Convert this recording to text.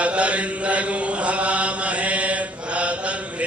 प्रातरिन्द्रगुं हवामहे। प्रातर्।